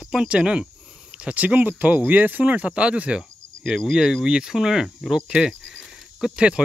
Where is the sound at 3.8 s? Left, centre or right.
Centre.